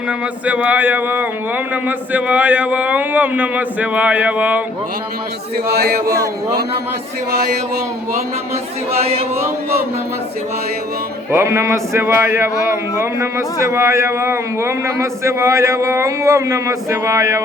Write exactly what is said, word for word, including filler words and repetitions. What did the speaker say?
నమ శివాయ ఓం ఓం నమ శివాయ ఓం ఓం నమ శివాయ ఓం. ఓం నమ శివాయ ఓం ఓం నమ శివాయ ఓం ఓం నమ శివాయ ఓం ఓం నమ శివాయ ఓం. ఓం నమ శివాయ ఓం ఓం నమ శివాయ ఓం ఓం నమ శివాయ ఓం ఓం నమ శివాయ.